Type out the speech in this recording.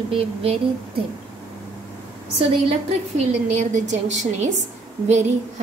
Be very thin. So the electric field near the junction is very high.